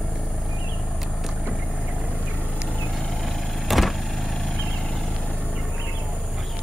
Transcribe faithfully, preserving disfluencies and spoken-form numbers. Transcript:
(no speech)